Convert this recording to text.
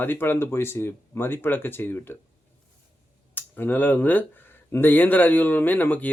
மதிப்பிழக்க செய்துவிட்டது. அதனால் வந்து இந்த இயந்திர அறிவியலுமே நமக்கு.